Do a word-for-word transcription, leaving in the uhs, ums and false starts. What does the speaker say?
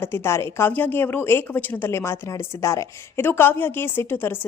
ಮರೆತಿದ್ದಾರೆ. ಕಾವ್ಯಾಗೆ ಅವರು ಏಕವಚನದಲ್ಲೇ ಮಾತನಾಡಿಸಿದ್ದಾರೆ. ಇದು ಕಾವ್ಯಾಗೆ ಸಿಟ್ಟು ತರಿಸಿದೆ.